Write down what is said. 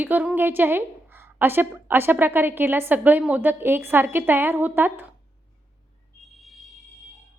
करून घ्यायचे आहे. अशा प्रकारे केला सगळे मोदक एकसारखे तयार होतात.